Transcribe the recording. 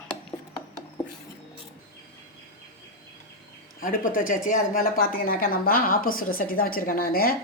அடுப்பத்தை வச்சாச்சு. அது மேலே பார்த்தீங்கன்னாக்கா நம்ம ஆப்போசிட் சட்டி தான் வச்சுருக்கேன் நான்.